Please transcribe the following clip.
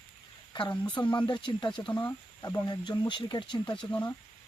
কারণ মুসলমানদের চিন্তা চেতনা এবং একজন মুশরিকের চিন্তা চেতনা।